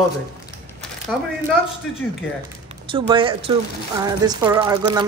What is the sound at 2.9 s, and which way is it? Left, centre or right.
A woman's voice, centre.